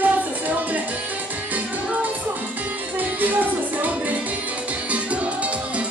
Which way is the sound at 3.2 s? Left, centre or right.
Right.